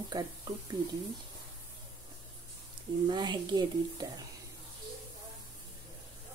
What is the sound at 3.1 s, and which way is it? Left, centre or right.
Speech, centre.